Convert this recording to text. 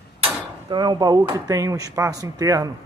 Então é um baú que tem um espaço interno.